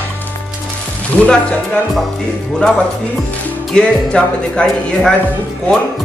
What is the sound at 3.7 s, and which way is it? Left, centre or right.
Speech, centre.